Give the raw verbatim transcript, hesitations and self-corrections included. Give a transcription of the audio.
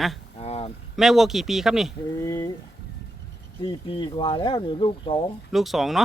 อ่า แม่วัวกี่ปีครับนี่ สี่สี่ปีกว่าแล้วนี่ลูกสอง ลูกสองเนาะ